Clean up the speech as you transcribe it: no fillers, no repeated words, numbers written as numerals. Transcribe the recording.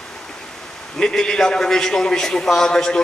नित्य लीला प्रविष्टों विष्णुपाद।